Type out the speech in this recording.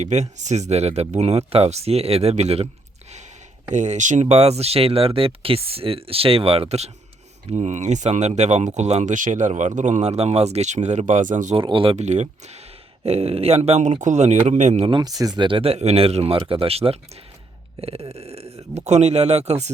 Gibi sizlere de bunu tavsiye edebilirim. Şimdi bazı şeylerde hep şey vardır. İnsanların devamlı kullandığı şeyler vardır. Onlardan vazgeçmeleri bazen zor olabiliyor. Yani ben bunu kullanıyorum, memnunum. Sizlere de öneririm arkadaşlar. Bu konuyla alakalı.